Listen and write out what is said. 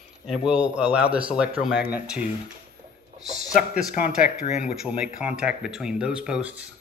And it will allow this electromagnet to suck this contactor in, which will make contact between those posts.